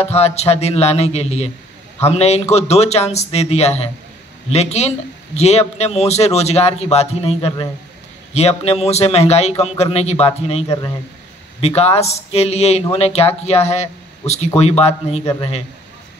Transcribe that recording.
था अच्छा दिन लाने के लिए। हमने इनको 2 चांस दे दिया है, लेकिन ये अपने मुंह से रोज़गार की बात ही नहीं कर रहे, ये अपने मुंह से महंगाई कम करने की बात ही नहीं कर रहे, विकास के लिए इन्होंने क्या किया है उसकी कोई बात नहीं कर रहे।